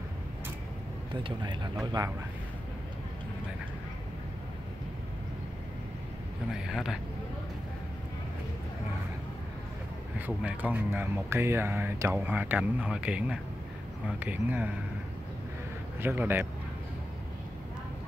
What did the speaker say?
Tới chỗ này là lối vào rồi. Đây nè. Chỗ này hết rồi. Khu này có một cái chậu hoa cảnh, hoa kiển nè, hoa kiển rất là đẹp.